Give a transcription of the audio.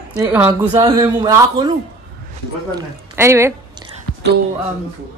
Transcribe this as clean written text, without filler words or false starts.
हाँ, गुस्सा में मुंह में आ खोलूं। एनीवे, तो।